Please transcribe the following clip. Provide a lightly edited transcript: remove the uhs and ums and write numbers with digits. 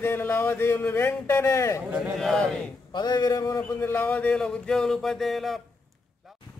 లావాదేవీలు వెంటనే పదవి విరమణ పొందిన లావాదేవీల ఉద్యోగులు ఉపాధ్యాయుల.